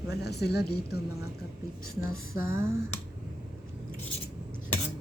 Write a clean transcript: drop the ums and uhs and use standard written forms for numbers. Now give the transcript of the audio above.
Wala sila dito, mga kapips. Nasa saan?